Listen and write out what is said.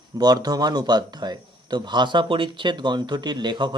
বর্ধমান উপাধ্যায়। তো ভাষা পরিচ্ছেদ গ্রন্থটির লেখক।